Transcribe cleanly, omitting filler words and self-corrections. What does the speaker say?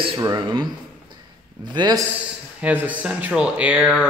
This room, this has a central air.